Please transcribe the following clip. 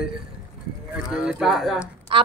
Ake ite.